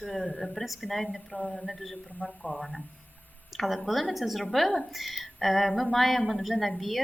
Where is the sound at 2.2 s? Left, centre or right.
Centre.